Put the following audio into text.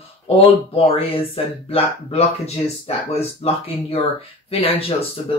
All barriers and blockages that was blocking your financial stability.